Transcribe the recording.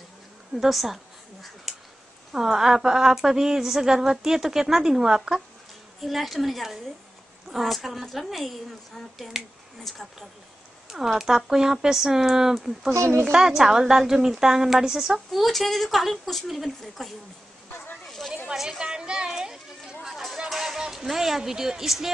2 साल। और आप अभी जैसे गर्भवती है तो कितना दिन हुआ आपका? ये लास्ट में जा रहे आजकल, मतलब नहीं, हम टाइम नहीं का प्रॉब्लम। तो आपको यहाँ पे मिलता है चावल दाल जो मिलता है आंगनबाड़ी से सब? कुछ नहीं दीदी, कहली कुछ मिलबे नहीं करे कहियो नहीं। मैं यह वीडियो इसलिए।